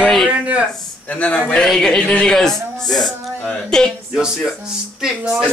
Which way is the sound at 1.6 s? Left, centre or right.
Centre.